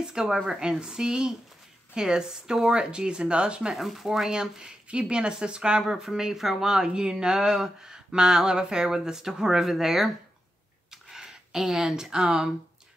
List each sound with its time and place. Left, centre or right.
0.0 s speech: centre
3.7 s speech: centre; by 5.9 s right
5.9 s speech: centre
10.9 s a sound: centre